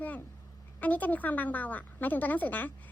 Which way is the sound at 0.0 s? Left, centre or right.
Left.